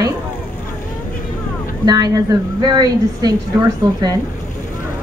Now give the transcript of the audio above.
Nine has a very distinct dorsal fin.